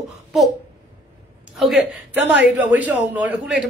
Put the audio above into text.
ပို့ဟုတ်ကဲ့ကျမရေးအတွက်ဝိတ်လျှော့အောင်တော့အခုလေ။